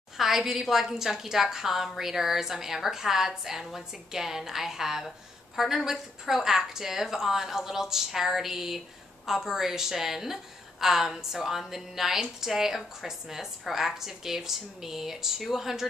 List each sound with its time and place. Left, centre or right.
0.2 s a woman's voice: centre